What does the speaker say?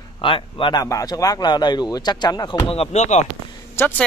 Đấy, và đảm bảo cho các bác là đầy đủ, chắc chắn là không có ngập nước rồi. Chất xe.